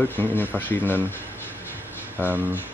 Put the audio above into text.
In den verschiedenen